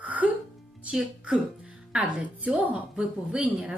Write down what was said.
Х чи К. А для цього ви повинні